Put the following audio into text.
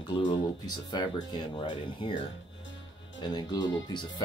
Glue a little piece of fabric in right in here, and then glue a little piece of